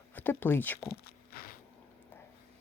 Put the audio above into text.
В тепличку.